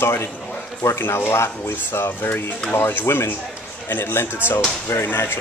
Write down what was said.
Started working a lot with very large women, and it lent itself very naturally.